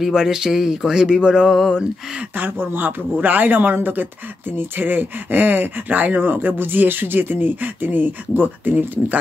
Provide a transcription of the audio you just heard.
পরিবারে সেই কহে বিবরণ। তারপর মহাপ্রভু রায় রামানন্দকে তিনি ছেড়ে, রায় রামানন্দকে বুঝিয়ে সুঝিয়ে তিনি তিনি তিনি।